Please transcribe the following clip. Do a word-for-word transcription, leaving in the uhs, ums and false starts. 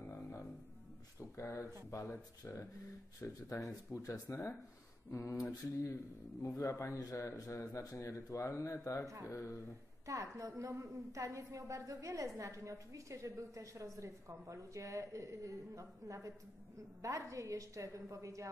na, na sztukę, czy balet, czy, Mhm. czy, czy taniec współczesny. Mm, czyli mówiła Pani, że, że znaczenie rytualne, tak? Tak. Tak, no, no, taniec miał bardzo wiele znaczeń. Oczywiście, że był też rozrywką, bo ludzie, no, nawet bardziej jeszcze bym powiedziała,